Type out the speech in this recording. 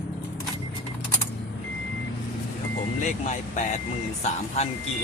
ครับผมเลขไมล์83,000 กิโล